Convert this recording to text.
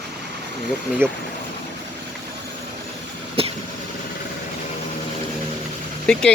มียุบมียุบ พี่เก่ง